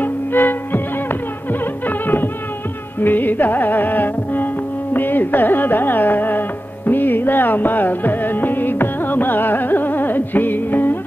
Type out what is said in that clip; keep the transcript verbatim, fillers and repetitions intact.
Nida Nida Nila Mada Nigamachi.